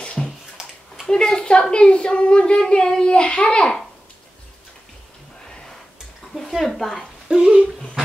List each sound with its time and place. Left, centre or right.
0.0 s bathtub: left
1.0 s speech: centre
6.6 s a woman's voice: centre
7.2 s speech: centre